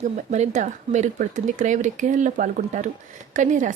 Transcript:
మరింత మెరుగుపడుతుంది. క్రయ విక్రయాల్లో పాల్గొంటారు. కన్యరాశి.